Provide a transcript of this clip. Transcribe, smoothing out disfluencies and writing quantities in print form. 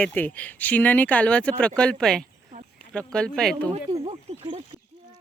ते शिननी कालवाचा प्रकल्प आहे, प्रकल्प आहे तो.